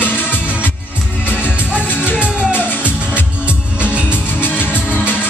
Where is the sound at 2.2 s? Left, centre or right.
Right.